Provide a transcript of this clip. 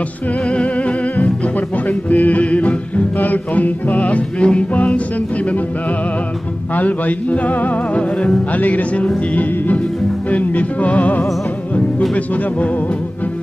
Sé tu cuerpo gentil al compás de un vals sentimental. Al bailar, alegre sentí en mi faz tu beso de amor.